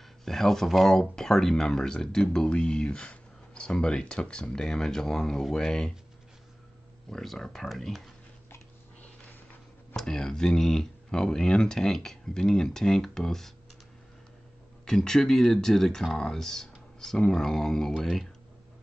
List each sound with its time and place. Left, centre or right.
0.2 s speech: centre
0.7 s speech: centre
0.9 s speech: centre
7.1 s speech: centre
10.0 s speech: centre
14.9 s speech: centre